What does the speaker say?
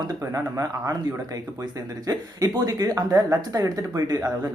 வந்து நம்ம ஆனந்தியோட கைக்கு போய் சேர்ந்துருச்சு. இப்போதைக்கு அந்த லட்சத்தை எடுத்துட்டு போயிட்டு, அதாவது